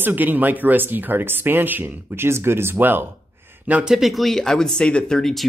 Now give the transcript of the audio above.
Also getting micro SD card expansion, which is good as well. Now, typically, I would say that 32